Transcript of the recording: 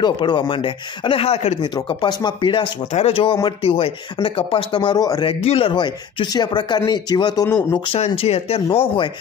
પડવા માંડે. અને હા ખેડૂત મિત્રો, કપાસમાં પીળાશ વધારે જોવા મળતી હોય અને કપાસ તમારો રેગ્યુલર હોય, ચૂસિયા પ્રકારની જીવાતોનું નુકસાન છે તે ન હોય.